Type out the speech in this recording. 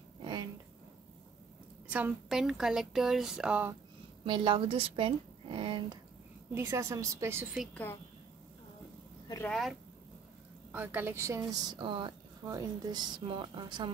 And some pen collectors may love this pen, and these are some specific rare collections for in this some.